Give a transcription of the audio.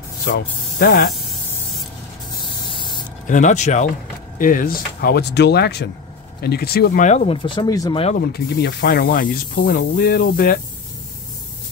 So that, in a nutshell, is how it's dual action. And you can see with my other one, for some reason my other one can give me a finer line. You just pull in a little bit.